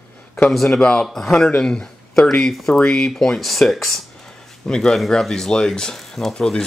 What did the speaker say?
Comes in about 133.6. Let me go ahead and grab these legs and I'll throw these